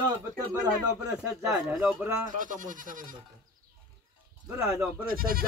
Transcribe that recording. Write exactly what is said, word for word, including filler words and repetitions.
بتر برا هلا برا سجال هلا برا برا هلا برا سجال.